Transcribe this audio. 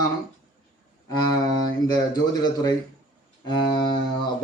இந்த ஜோதிடத்துறை.